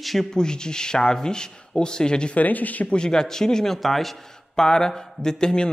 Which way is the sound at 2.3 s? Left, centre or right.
Left.